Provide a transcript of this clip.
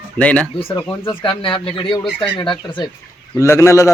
नाही ना? दुसरं कोणतंच काम नाही आपल्याकडे, एवढंच काम आहे डॉक्टर साहेब. लग्नाला.